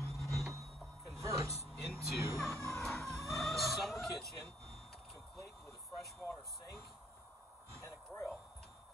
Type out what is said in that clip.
Converts into a summer kitchen, complete with a freshwater sink and a grill.